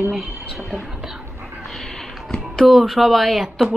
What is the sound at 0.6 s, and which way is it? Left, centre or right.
Whispering, centre.